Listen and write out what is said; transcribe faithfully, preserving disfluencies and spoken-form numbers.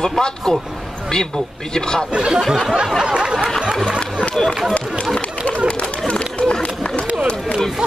Випадку бімбу підіпхати.